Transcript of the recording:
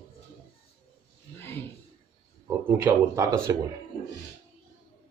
और ऊंचा बोल, ताकत से बोल।